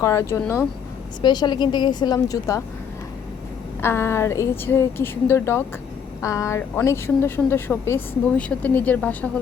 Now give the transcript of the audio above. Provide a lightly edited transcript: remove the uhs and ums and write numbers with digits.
করার জন্য। স্পেশালি কিনতে গেছিলাম জুতা। আর এই হচ্ছে কি সুন্দর ডগ, আর অনেক সুন্দর সুন্দর শোপিস। ভবিষ্যতে নিজের বাসা হলে।